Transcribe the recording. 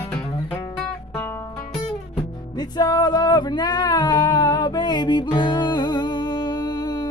It's all over now, baby blue.